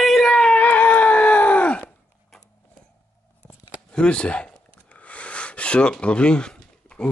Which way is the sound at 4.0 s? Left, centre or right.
Left.